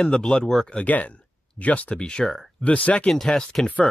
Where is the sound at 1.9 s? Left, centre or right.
Left.